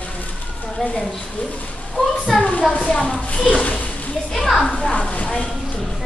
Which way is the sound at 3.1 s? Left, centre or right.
Left.